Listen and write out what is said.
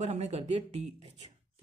पर हमने कर दिया TH।